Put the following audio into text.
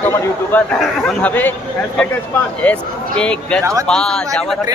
हमर यूट्यूबर मन हवे। SK Gajpal. SK Gajpal जावत हन।